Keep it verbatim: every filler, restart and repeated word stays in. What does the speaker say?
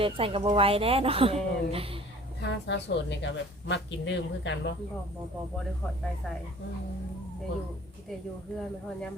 แบบสั่นก็บ่ไหวแน่เนาะ แม่น ถ้าสาวโสดนี่ก็แบบมักกินดื่มคือกันบ่ บ่บ่บ่บ่ได้ค่อยไปไส อืม แต่อยู่แต่อยู่เฮือนมันฮอดยาม